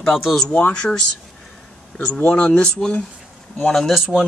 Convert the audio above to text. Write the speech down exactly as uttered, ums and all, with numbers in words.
About those washers, there's one on this one, one on this one.